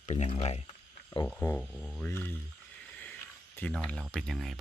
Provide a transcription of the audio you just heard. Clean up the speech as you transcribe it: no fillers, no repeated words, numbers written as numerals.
เป็นอย่างไร โอ้โห ที่นอนเราเป็นยังไง